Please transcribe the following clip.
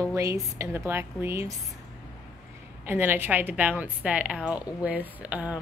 Lace and the black leaves. And then I tried to balance that out with